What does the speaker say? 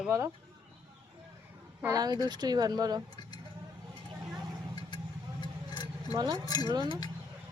বলো বলো, আমি দুষ্টু ইভান, বলো বলো বলো না।